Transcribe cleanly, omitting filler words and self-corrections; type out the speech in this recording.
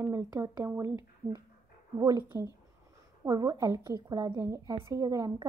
मिलते होते हैं वो लिखेंगे और वो एल के इक्वल आ जाएंगे। ऐसे ही अगर एम का।